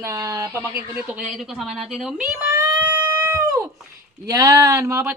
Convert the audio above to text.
Na pamangkin ko dito, kaya ito kasama natin. Oh, Mimaw! Yan, mga.